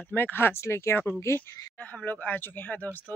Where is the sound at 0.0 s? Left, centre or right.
Left.